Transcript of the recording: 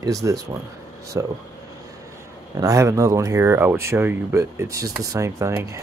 Is this one. So, and I have another one here I would show you, but it's just the same thing.